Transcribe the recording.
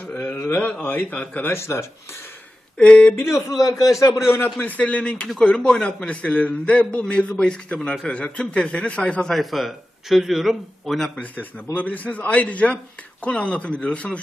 Ait arkadaşlar. Biliyorsunuz arkadaşlar, buraya oynatma listelerinin linkini koyuyorum. Bu oynatma listelerinde bu mevzu bahis kitabını arkadaşlar tüm testlerini sayfa sayfa çözüyorum. Oynatma listesinde bulabilirsiniz. Ayrıca konu anlatım videoları, sınıf